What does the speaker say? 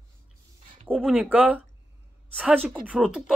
꼽으니까 49%뚝.